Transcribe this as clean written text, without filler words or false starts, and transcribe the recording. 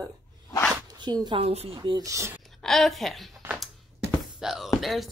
King Kong feet, bitch. Okay. So there's